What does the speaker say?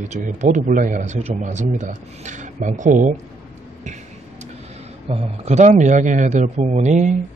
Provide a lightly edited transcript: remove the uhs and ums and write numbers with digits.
되겠죠. 보드 불량의 가능성이 좀 많습니다. 많고, 그 다음 이야기해야 될 부분이